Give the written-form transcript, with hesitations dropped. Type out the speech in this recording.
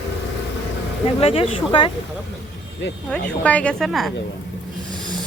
এগুলো যে শুকায়, ওই শুকায় গেছে না।